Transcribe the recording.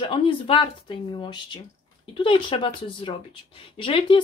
Że on jest wart tej miłości. I tutaj trzeba coś zrobić. Jeżeli ty